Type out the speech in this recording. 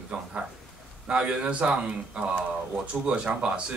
状态。那原则上，我初步的想法是。